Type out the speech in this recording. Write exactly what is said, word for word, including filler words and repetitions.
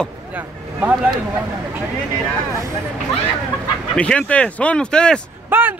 Ya, vas a hablar, hijo, vas a hablar. Mi gente, ¿son ustedes? ¡Banda!